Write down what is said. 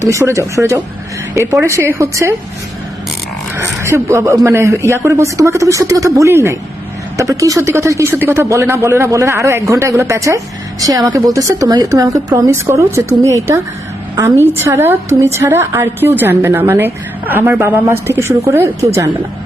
তুমি সরে যাও, সরে যাও। এরপরে সে হচ্ছে সে মানে ইয়া করে বলছে, তোমাকে তো আমি সত্যি কথা বলেই নাই। তারপর কি সত্যি কথা, কি সত্যি কথা বলে না, বলে না, বলে না, আরো 1 ঘন্টা এগুলো পেঁচায়। সে আমাকে বলতেছে, তুমি আমাকে প্রমিস করো যে তুমি এটা আমি ছাড়া, তুমি ছাড়া আর কেউ জানবে না, মানে আমার বাবা মা থেকে শুরু করে কেউ জানবে না।